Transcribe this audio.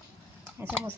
ऐसा।